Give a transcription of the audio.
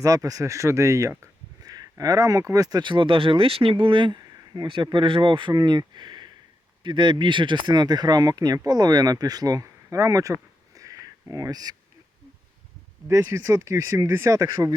Записи, що де і як. Рамок вистачило, навіть лишні були. Ось я переживав, що мені піде більша частина тих рамок. Ні, половина пішло рамочок. Ось. Десь відсотків 70, якщо.